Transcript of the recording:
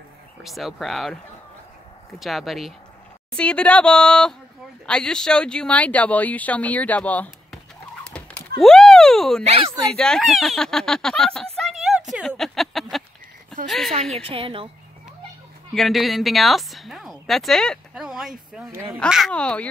We're so proud. Good job, buddy. See the double. I just showed you my double. You show me your double. Woo! Nicely done. Post this on YouTube. Post this on your channel. You going to do anything else? No. That's it? I don't want you filming me. Oh, you're